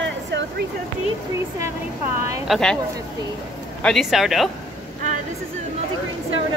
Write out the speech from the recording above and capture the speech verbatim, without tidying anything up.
So three fifty, three seventy-five, Okay. four fifty. Are these sourdough? Uh, this is a multigrain sourdough.